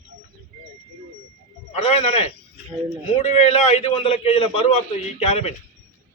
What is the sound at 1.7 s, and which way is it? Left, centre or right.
A man's voice, left.